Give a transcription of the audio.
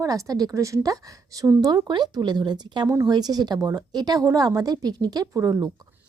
রাস্তার ডেকোরেশনটা সুন্দর করে তুলে ধরেছে। কেমন হয়েছে সেটা বলো। এটা হলো আমাদের পিকনিকের পুরো লুক।